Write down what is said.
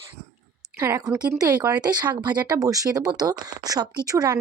আর এখন কিন্তু এই কড়াইতে শাক ভাজাটা বসিয়ে দেবো। তো সব কিছু রান্না।